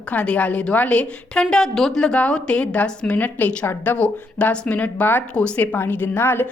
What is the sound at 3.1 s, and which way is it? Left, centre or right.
A woman's voice, left.